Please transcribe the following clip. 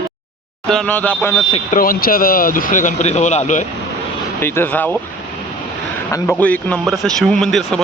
मित्रांनो, आता आपण सेक्टर 1च्या दुसऱ्या गणपतीजवळ आलो आहे. तर इथं जाऊ आणि बघू, एक नंबर असं शिव मंदिर असं.